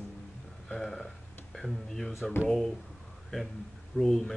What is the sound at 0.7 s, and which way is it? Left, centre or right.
Speech, centre.